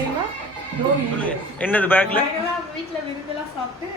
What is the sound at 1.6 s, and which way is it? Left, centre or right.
Speech, centre.